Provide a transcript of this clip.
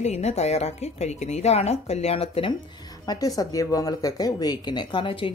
ഇന്ന് തയ്യാറാക്കി കഴിക്കുന്നത്. ഇതാണ് കല്യാണത്തിനും മറ്റ് സദ്യവിഭവങ്ങൾക്കൊക്കെ ഉപയോഗിക്കുന്നത്. കാരണം വെച്ച്